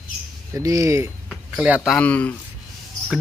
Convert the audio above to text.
Jadi kelihatan.